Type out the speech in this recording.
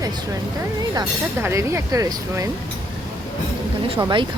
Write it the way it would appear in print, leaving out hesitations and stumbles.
রেস্টুরেন্টটা এই রাস্তার ধারেরই একটা রেস্টুরেন্ট, এখানে সবাই।